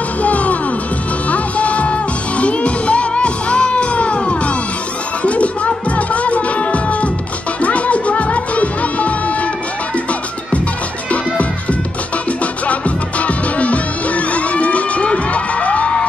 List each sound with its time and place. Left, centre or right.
0.2 s music: left
12.6 s music: left